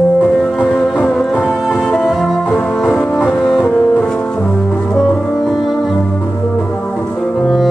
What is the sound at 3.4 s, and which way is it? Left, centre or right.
Music, centre.